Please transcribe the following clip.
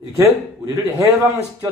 이렇게 우리를 해방시켜.